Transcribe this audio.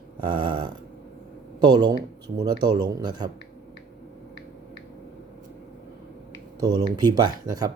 โต้ลงสมมุติว่าโต้ลงนะครับ โต้ลงพิมพ์ไปนะครับ